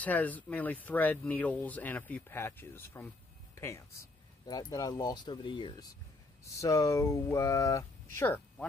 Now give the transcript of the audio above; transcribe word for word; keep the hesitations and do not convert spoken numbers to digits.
Has mainly thread, needles, and a few patches from pants that I, that I lost over the years. So, uh, sure, why